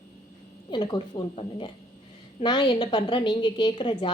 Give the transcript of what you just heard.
எனக்கு ஒரு ஃபோன் பண்ணுங்கள். நான் என்ன பண்ணுறேன், நீங்கள் கேட்குற.